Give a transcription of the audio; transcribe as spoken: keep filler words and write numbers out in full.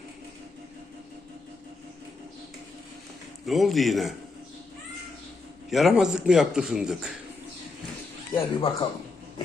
Ne oldu yine? Yaramazlık mı yaptı fındık? Gel bir bakalım.